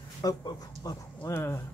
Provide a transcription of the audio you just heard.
아이고, 아이고, 아이고. 예.